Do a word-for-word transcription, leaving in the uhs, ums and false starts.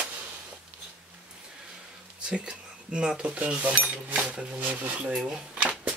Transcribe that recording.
Cyk, na to też dam odrobinę tego mojego kleju.